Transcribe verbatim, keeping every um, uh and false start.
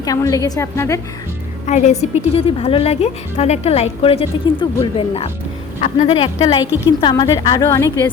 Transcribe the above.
কেমন লেগেছে আপনাদের। আর রেসিপিটি যদি ভালো লাগে তাহলে একটা লাইক করে যেতে কিন্তু ভুলবেন না। আপনাদের একটা লাইকে কিন্তু আমাদের আরও অনেক।